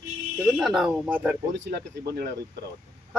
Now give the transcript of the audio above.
ಇದನ್ನ ನಾವು ಮಾತಾಡ್ತೀವಿ. ಪೊಲೀಸ್ ಇಲಾಖೆ ಸಿಬ್ಬಂದಿಗಳು ಯಾರು ಇರ್ತಾರೆ ಅವತ್ತು?